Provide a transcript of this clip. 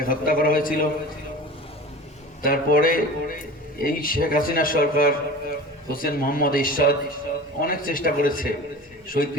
হত্যা করা হয়েছিল। তারপরে এই শেখ হাসিনা সরকার, হোসেন মোহাম্মদ এরশাদ অনেক চেষ্টা করেছে শহীদ।